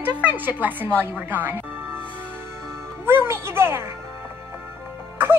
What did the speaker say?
A friendship lesson while you were gone. We'll meet you there. Quick!